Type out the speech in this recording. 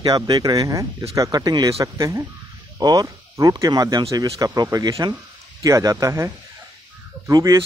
कि आप देख रहे हैं, इसका कटिंग ले सकते हैं और रूट के माध्यम से भी इसका प्रोपेगेशन किया जाता है।